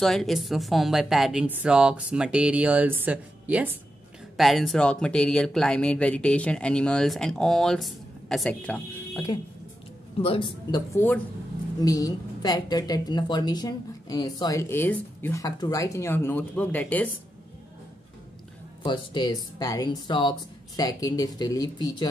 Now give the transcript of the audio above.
Soil is formed by parents rocks, materials, yes, parents rock, material, climate, vegetation, animals and all, etc. Okay, but the fourth main factor that in the formation soil is, you have to write in your notebook, that is, first is parent rocks, second is relief feature.